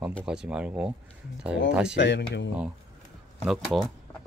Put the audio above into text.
반복하지 말고. 자, 여기 다시 있다, 이런 경우. 넣고.